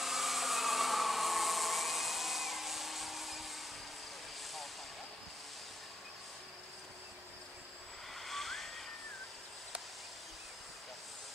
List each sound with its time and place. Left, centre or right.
0.0 s hair dryer: centre
8.2 s vehicle: centre